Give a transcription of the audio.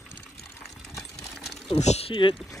Oh shit.